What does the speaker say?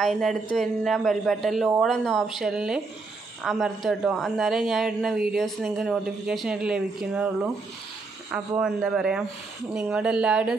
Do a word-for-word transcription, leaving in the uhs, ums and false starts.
അതിനടുത്ത് വരുന്ന ബെൽ ബട്ടണിൽ ഓൾ എന്ന ഓപ്ഷനിൽ അമർത്തുക കേട്ടോ. എന്നാലേ ഞാൻ ഇടുന്ന വീഡിയോസ് നിങ്ങൾക്ക് നോട്ടിഫിക്കേഷനായിട്ട് ലഭിക്കുന്നതുള്ളൂ. അപ്പോൾ എന്താ പറയുക, നിങ്ങളുടെ എല്ലാവരുടെയും.